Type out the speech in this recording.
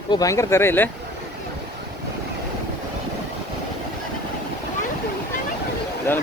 ഓ, ഭയങ്കര തിരയില്ലേ? ഇതാണ്.